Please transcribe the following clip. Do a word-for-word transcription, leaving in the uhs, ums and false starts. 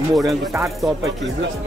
Morango tá top aqui, viu?